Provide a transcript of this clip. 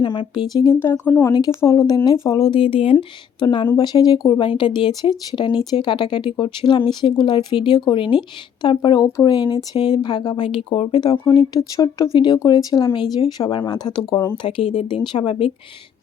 আমার পেজে কিন্তু এখনও অনেকে ফলো দেন নাই, ফলো দিয়ে দিয়েন। তো নানু বাসায় যে কোরবানিটা দিয়েছে সেটা নিচে কাটাকাটি করছিল, আমি সেগুলো আর ভিডিও করিনি। তারপরে ওপরে এনেছে, ভাগাভাগি করবে, তখন একটু ছোট্ট ভিডিও করেছিলাম। এই যে সবার মাথা তো গরম থাকে ঈদের দিন, স্বাভাবিক।